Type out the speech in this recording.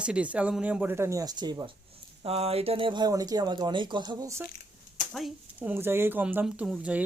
Mercedes aluminium বডিটা নিয়ে আসছে এবার। এটা নিয়ে ভাই অনেকেই আমাকে অনেক কথা বলছে, ভাই অমুক জায়গায় কম দাম, তমুক জায়গায়।